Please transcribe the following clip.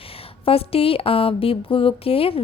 ফার্স্টেই বিফগুলোকে